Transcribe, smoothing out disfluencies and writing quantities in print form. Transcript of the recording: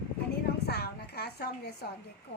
อันนี้น้องสาวนะคะ ช่องยายสอนยายก